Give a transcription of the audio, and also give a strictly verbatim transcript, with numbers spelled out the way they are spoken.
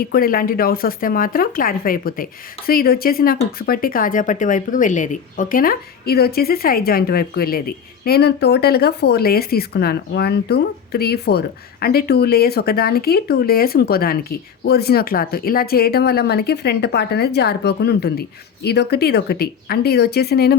మీకు కూడా ఇలాంటి డౌట్స్ వస్తే మాత్రం క్లారిఫై అయిపోతాయి. సో ఇది వచ్చేసి నాకు ఉక్సు పట్టి కాజా పట్టి వైపుకు వెళ్ళేది, ఓకేనా? ఇది వచ్చేసి సైడ్ జాయింట్ వైపుకు వెళ్ళేది. నేను టోటల్గా ఫోర్ లేయర్స్ తీసుకున్నాను. One two three four, అంటే టూ లేయర్స్ ఒకదానికి, టూ లేయర్స్ ఇంకో దానికి, ఒరిజినల్ క్లాత్. ఇలా చేయడం వల్ల మనకి ఫ్రంట్ పార్ట్ అనేది జారిపోకుండా ఉంటుంది. ఇదొకటి, ఇదొకటి. అంటే ఇది వచ్చేసి నేను.